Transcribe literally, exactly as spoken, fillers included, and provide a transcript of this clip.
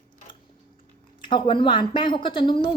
ออกหวานๆแป้งเขาก็จะนุ่มๆ